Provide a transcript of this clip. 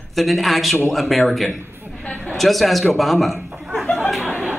than an actual American. Just ask Obama.